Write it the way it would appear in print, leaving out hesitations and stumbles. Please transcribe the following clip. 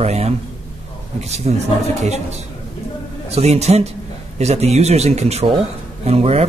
I am, I can see these notifications. So the intent is that the user is in control, and wherever